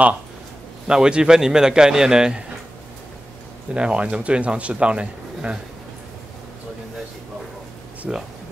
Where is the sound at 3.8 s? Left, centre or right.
Right.